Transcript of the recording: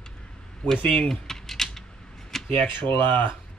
Within the actual